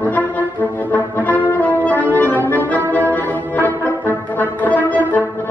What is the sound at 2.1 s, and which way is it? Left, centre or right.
Accordion, left.